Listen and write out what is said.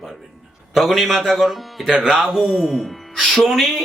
পারবেন না, তখনই মাথা গরম। এটা রাহু। শনি।